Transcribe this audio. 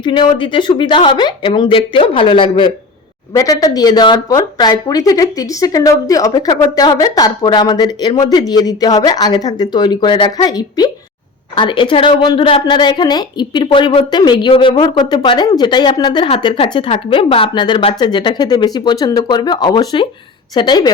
টিফিনেও দিতে সুবিধা হবে এবং দেখতেও ভালো লাগবে। ব্যাটারটা দিয়ে দেওয়ার পর প্রায় 20 থেকে 30 সেকেন্ড অবধি অপেক্ষা করতে হবে। তারপরে আমাদের এর মধ্যে দিয়ে দিতে হবে আগে থাকতে তৈরি করে রাখা ইপ্পি। আর এছাড়াও বন্ধুরা, আপনারা এখানে ইপ্পির পরিবর্তে ম্যাগিও ব্যবহার করতে পারেন, যেটাই আপনাদের হাতের কাছে থাকবে বা আপনাদের বাচ্চা যেটা খেতে বেশি পছন্দ করবে অবশ্যই সেটাই।